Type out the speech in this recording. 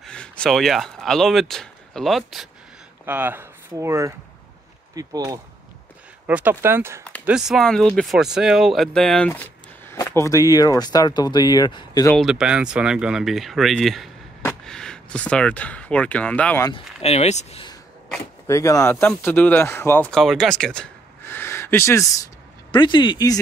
So yeah, I love it a lot. For people rooftop tent. This one will be for sale at the end of the year or start of the year. It all depends when I'm gonna be ready to start working on that one. Anyways, we're gonna attempt to do the valve cover gasket, which is pretty easy.